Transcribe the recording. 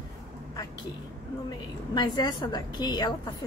Aqui no meio. Mas essa daqui, ela tá